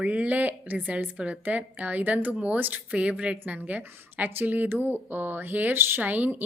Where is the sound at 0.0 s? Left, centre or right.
Right.